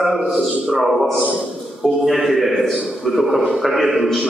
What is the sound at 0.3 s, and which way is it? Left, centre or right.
A man's voice, centre.